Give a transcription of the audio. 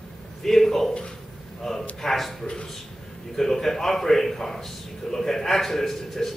Vehicle pass-throughs. You could look at operating costs. You could look at accident statistics.